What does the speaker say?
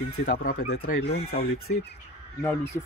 Simțit aproape de 3 luni, s-au lipsit? Ne-au lipsit.